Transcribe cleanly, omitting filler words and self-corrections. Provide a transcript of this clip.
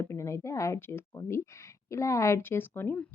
పిండిని అయితే యాడ్ చేసుకోండి. ఇలా యాడ్ చేసుకొని.